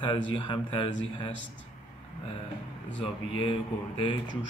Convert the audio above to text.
طرزی هم طرزی هست، زاویه، گرده، جوش.